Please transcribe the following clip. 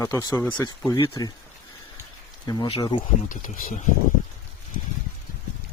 А то все висить в повітрі і може рухнути то все.